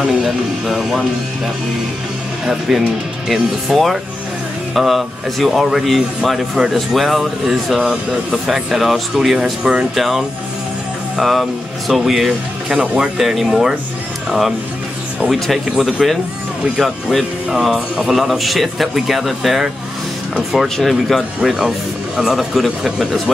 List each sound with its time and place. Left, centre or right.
0.2 s a man's voice: centre
2.7 s a man's voice: centre
7.9 s speech: right
8.5 s a man's voice: centre
9.4 s speech: centre
9.9 s a man's voice: centre
12.3 s speech: centre
13.2 s a man's voice: centre
15.3 s a man's voice: centre
21.4 s speech: centre